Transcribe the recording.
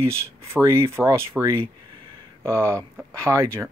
Freeze-free, frost-free